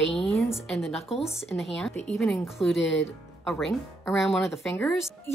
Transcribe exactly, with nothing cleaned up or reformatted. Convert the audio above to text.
Veins and the knuckles in the hand. They even included a ring around one of the fingers.